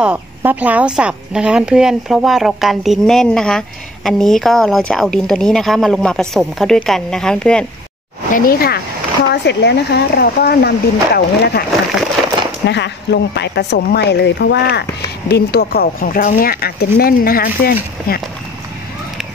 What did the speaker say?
มะพร้าวสับนะคะเพื่อนเพราะว่าเรากันดินแน่นนะคะ อันนี้ก็เราจะเอาดินตัวนี้นะคะ มาลงมาผสมเข้าด้วยกันนะคะเพื่อน และนี้ค่ะ พอเสร็จแล้วนะคะ เราก็นำดินเก่านี่แหละค่ะ นะคะ ลงไปผสมใหม่เลย เพราะว่าดินตัวเก่าของเราเนี่ยอาจจะแน่นนะคะเพื่อนเนี่ย